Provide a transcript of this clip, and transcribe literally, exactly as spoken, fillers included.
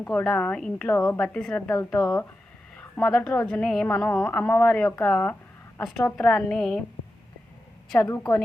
కూడా ఇంట్లో భక్తి శ్రద్ధలతో మొదటి రోజుని మనం అమ్మవారి యొక్క అష్టోత్తరాన్ని చదువుకొని.